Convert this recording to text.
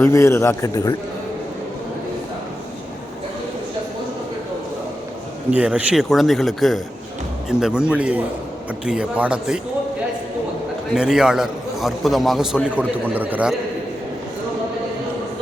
பல்வேறு ராக்கெட்டுகள். இங்கே ரஷ்ய குழந்தைகளுக்கு இந்த விண்வெளியை பற்றிய பாடத்தை நெறியாளர் அற்புதமாக சொல்லிக் கொடுத்து கொண்டிருக்கிறார்.